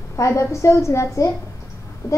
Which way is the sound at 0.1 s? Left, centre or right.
Left.